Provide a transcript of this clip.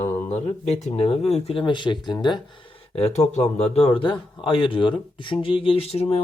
Alanları betimleme ve öyküleme şeklinde toplamda 4'e ayırıyorum. Düşünceyi geliştirmeye